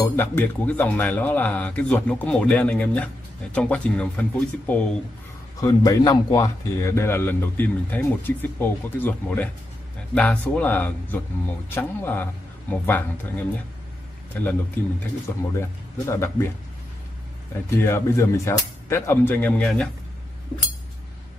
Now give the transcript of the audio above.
Đặc biệt của cái dòng này đó là cái ruột nó có màu đen anh em nhé. Trong quá trình phân phối Zippo hơn 7 năm qua thì đây là lần đầu tiên mình thấy một chiếc Zippo có cái ruột màu đen. Đa số là ruột màu trắng và màu vàng thôi anh em nhé. Đây lần đầu tiên mình thấy cái ruột màu đen rất là đặc biệt. Đấy, thì bây giờ mình sẽ test âm cho anh em nghe nhé.